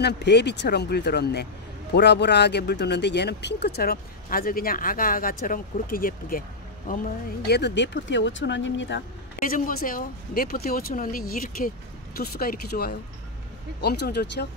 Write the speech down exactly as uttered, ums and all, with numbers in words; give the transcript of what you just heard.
얘는 베이비처럼 물들었네. 보라보라하게 물드는데 얘는 핑크처럼 아주 그냥 아가아가처럼 그렇게 예쁘게. 어머, 얘도 네 포트에 오천 원입니다. 얘 좀 보세요. 네 포트에 오천 원인데 이렇게 두수가 이렇게 좋아요. 엄청 좋죠?